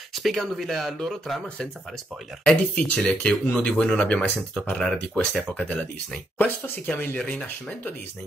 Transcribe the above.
spiegandovi la loro trama senza fare spoiler. È difficile che uno di voi non abbia mai sentito parlare di quest'epoca della Disney. Questo si chiama il Rinascimento Disney.